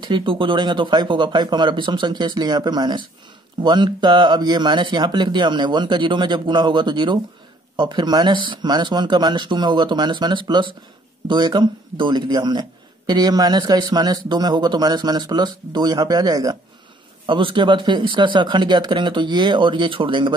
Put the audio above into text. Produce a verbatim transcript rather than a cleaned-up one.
Three to को जोड़ेंगे तो फाइव होगा, फाइव हमारा विषम संख्या इसलिए यहाँ पे माइनस वन का, अब ये माइनस यहाँ पे लिख दिया हमने, वन का जीरो में जब गुणा होगा तो जीरो, और फिर minus minus one का माइनस टू में होगा तो minus minus plus दो एकम दो लिख दिया हमने। फिर ये माइनस का इस माइनस दो में होगा तो minus minus plus दो यहाँ पे आ जाएगा। अब उसके बाद फिर इसका सहखंड ज्ञात करेंगे तो ये और ये छोड़ देंगे।